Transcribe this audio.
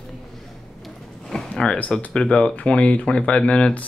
Alright, so it's been about 20-25 minutes.